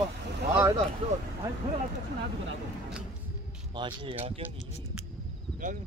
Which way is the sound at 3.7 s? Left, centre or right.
Centre.